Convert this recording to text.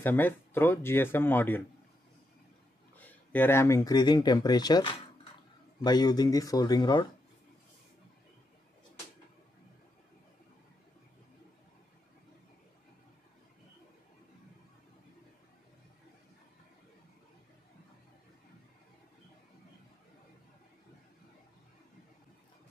SMS through GSM module. Here I am increasing temperature by using the soldering rod.